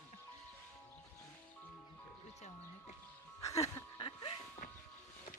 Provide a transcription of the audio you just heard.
うちゃんは猫。